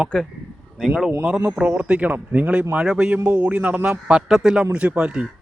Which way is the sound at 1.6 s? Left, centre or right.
Centre.